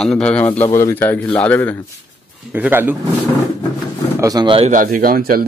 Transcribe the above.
धरे, मतलब बोला बेचारे घिल्ला देवे रहे। वैसे कालू। अउ संगवारी राधिका मन चल।